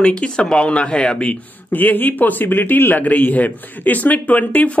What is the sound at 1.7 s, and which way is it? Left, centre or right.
A man's voice, left.